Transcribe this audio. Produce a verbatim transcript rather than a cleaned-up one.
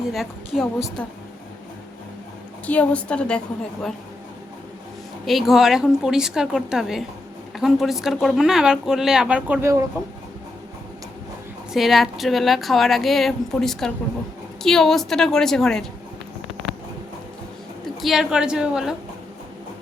দেখো কি অবস্থা, কি অবস্থাটা দেখো একবার। এই ঘর এখন পরিষ্কার করতে হবে। এখন পরিষ্কার করবো না, আবার করলে আবার করবে ওরকম। সে রাত্রেবেলা খাওয়ার আগে এরকম পরিষ্কার করব। কি অবস্থাটা করেছে ঘরের, তো কী আর করা যাবে বলো।